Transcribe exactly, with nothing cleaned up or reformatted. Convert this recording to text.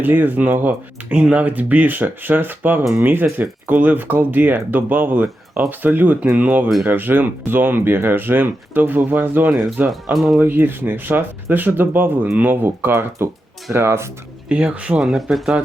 Залізного. І навіть більше, через пару місяців, коли в Колді додали абсолютний новий режим, зомбі режим, то в Warzone за аналогічний час лише додали нову карту Rust. І якщо не питати.